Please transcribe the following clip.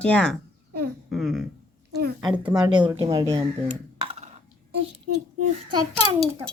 சரியா? ம். அடுத்து மறுபடியும் உருட்டி மறுபடியும் அமுக்குங்க. சட்டை.